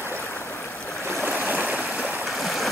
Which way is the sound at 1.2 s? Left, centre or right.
Right.